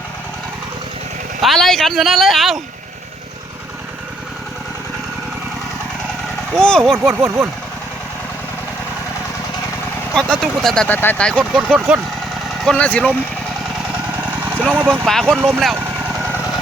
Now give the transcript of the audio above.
ปลาไล่กันสนั่นเลย เอา โอ้ย วน วน วน วน โอ้ ตาย ตาย ตาย ตาย ตาย คน คน คน คน คนแล้วสิลม สิลงมาเบิ่งปลา คนลมแล้ว